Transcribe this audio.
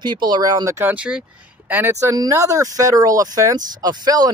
People around the country, and it's another federal offense, a felony.